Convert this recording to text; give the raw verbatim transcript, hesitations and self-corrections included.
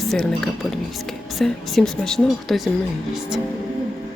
Сирника по-львівськи. Все, всім смачного, хто зі мною їсть.